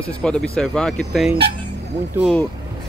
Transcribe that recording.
Vocês podem observar que tem muito.